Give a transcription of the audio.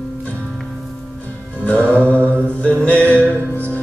Nothing is.